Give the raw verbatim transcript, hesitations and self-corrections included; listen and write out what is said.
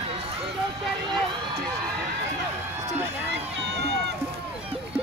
It's too late now.